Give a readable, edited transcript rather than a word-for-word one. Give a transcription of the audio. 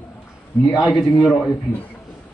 Ngi ai ka jingïaroh ïa phi.